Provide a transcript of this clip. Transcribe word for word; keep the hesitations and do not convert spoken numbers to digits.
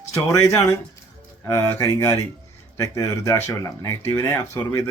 Storage ആണ് ആ, കരിങ്കാലി, രക്ത രുദ്രാക്ഷമെല്ലാം നെഗറ്റീവിനെ അബ്സോർബ് ചെയ്ത്.